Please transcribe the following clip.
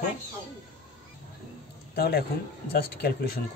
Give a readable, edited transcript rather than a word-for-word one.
তাহলে এখন just calculation.